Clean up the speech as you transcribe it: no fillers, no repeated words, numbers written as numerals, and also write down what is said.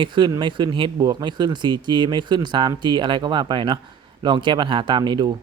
ไม่ขึ้น H บวกไม่ขึ้น 4G ไม่ขึ้น 3G อะไรก็ว่าไปเนาะลองแก้ปัญหาตามนี้ดู